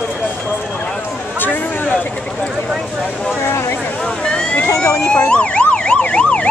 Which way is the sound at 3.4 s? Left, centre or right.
Left.